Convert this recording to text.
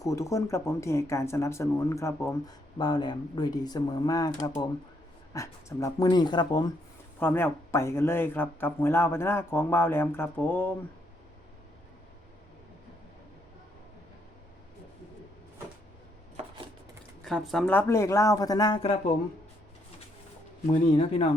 ผู้ทุกคนครับผมที่ให้การสนับสนุนครับผมบ่าวแหลมด้วยดีเสมอมาครับผม อ่ะสำหรับมื้อนี้ครับผม พร้อมแล้วไปกันเลยครับกับหวยลาวพัฒนาของบ่าวแหลมครับผม ครับสำหรับเลขลาวพัฒนาครับผม มื้อนี้เนาะพี่น้อง